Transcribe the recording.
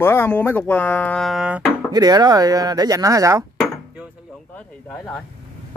Bữa mua mấy cục nghĩa địa đó rồi để dành nó hay sao? Chưa sử dụng tới thì để lại.